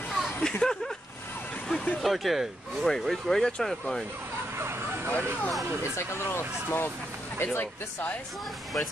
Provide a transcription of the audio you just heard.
Okay, wait, what are you guys trying to find? It's like a little small. It's like this size, but it's.